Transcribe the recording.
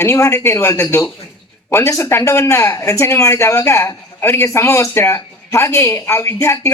ಅನಿವಾರ್ಯತೆ ಇರುವಂತದ್ದು. ಒಂದಷ್ಟು ತಂಡವನ್ನ ರಚನೆ ಮಾಡಿದವಾಗ ಅವರಿಗೆ ಸಮವಸ್ತ್ರ, ಹಾಗೆ ಆ ವಿದ್ಯಾರ್ಥಿಗಳ.